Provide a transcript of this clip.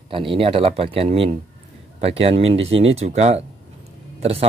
Dan ini adalah bagian min. Bagian min di sini juga tersambung.